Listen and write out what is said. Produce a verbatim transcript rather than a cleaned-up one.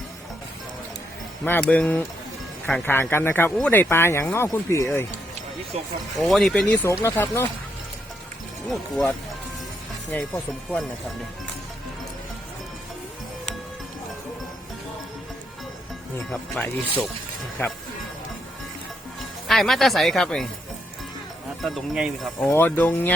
มาเบิงข้างๆกันนะครับอู้ได้ปลาอย่างเนาะคุณพี่เอ้ย ยี่สกครับ โอ้นี่เป็นนิสกนะครับเนาะอู้ขวดใหญ่พอสมควรนะครับนี่นี่ครับปลายีสกนะครับไอ้ายมาแตาใสครับนี่ มาตะดงไงครับ โอ้ดง